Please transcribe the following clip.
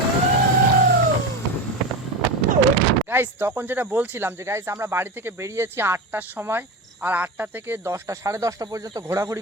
Guys তখন যেটা বলছিলাম যে গাইস আমরা বাড়ি থেকে বেরিয়েছি 8টার সময়, আর 8টা থেকে 10টা 10:30 পর্যন্ত ঘোরাঘুরি।